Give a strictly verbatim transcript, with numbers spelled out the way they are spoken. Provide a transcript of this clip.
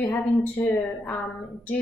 Having to um, do.